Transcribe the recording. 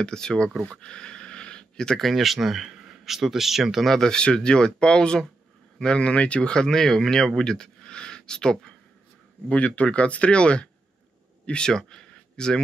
Это все вокруг. Это, конечно, что-то с чем-то. Надо все делать паузу. Наверное, на эти выходные у меня будет стоп. Будет только отстрелы и все. И займу.